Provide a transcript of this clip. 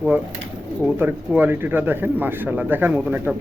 কবুতরের কোয়ালিটিটা দেখেন, মার্শাল্লাহ দেখার মতন একটা।